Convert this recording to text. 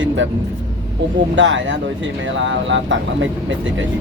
แบบ อุ้มๆได้นะ โดยที่เวลาตักแล้วไม่ติดกับหิน